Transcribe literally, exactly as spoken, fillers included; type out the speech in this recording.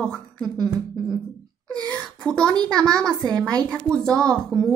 ফুটনি তামাম আছে, মাৰি থাকোঁ জখ। মোৰ।